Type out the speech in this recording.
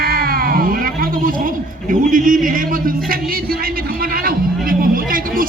เอาละครับท่านผู้ชมอยู่ดีๆมีเฮมาถึงเส้นนี้ทีไรไม่ธรรมดาแล้วเรียกว่าหัวใจท่านผู้